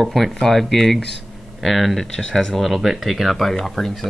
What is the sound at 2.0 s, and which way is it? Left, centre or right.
Speech, centre.